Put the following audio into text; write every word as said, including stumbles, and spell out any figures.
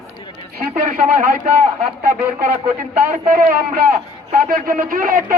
শীতের সময় হয়তো হাতটা বের করা কঠিন, তারপরেও আমরা তাদের জন্য জোরে একটা।